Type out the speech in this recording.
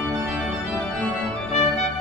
(no speech)